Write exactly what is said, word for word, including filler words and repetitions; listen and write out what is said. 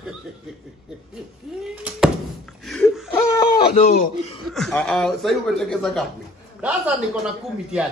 Ah, no. Ah, ah, sasa hivi umetengeza ngapi? Sasa niko na kumi tayari.